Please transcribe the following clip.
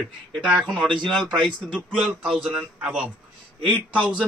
এটা এখন original price কিন্তু 12,000 and above, 8,000।